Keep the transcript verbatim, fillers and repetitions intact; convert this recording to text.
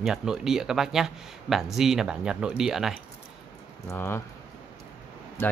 Nhật nội địa các bác nhá. Bản G là bản Nhật nội địa này. Đó.